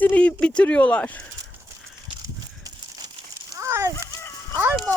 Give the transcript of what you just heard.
Yiyip bitiriyorlar. Ay. Ay.